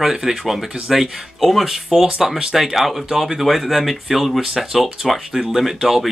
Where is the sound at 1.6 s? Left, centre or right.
Centre.